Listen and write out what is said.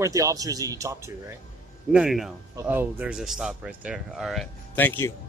Weren't the officers that you talked to, right? No. Okay. Oh, there's a stop right there. All right. Thank you.